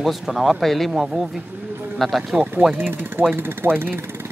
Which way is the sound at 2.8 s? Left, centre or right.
Right.